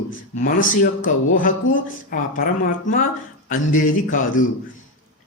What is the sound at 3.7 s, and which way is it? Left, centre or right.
Speech, left.